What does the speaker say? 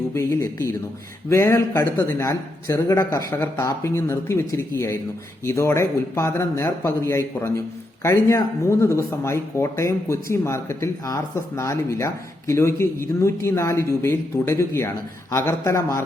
രൂപയിൽ എത്തിയിരുന്നു. വേനൽ കടുത്തതിനാൽ ചെറുകിട കർഷകർ ടാപ്പിംഗ് നിർത്തിവച്ചിരിക്കുകയായിരുന്നു. ഇതോടെ ഉൽപാദനം നേർപകുതിയായി കുറഞ്ഞു. കഴിഞ്ഞ 3 ദിവസമായി കോട്ടയം, കൊച്ചി മാർക്കറ്റിൽ RSS 4 വില കിലോയ്ക്ക് 204 രൂപയിൽ തുടരുകയാണ്. അഗർത്തല.